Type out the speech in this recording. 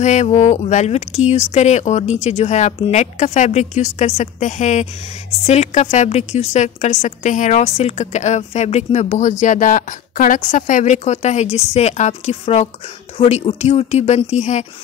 है वो वेलवेट की यूज़ करें और नीचे जो है आप नेट का फैब्रिक यूज़ कर सकते हैं, सिल्क का फैब्रिक यूज़ कर सकते हैं। रॉ सिल्क का फैब्रिक में बहुत ज़्यादा कड़क सा फैब्रिक होता है जिससे आपकी फ़्रॉक थोड़ी उठी उठी बनती है।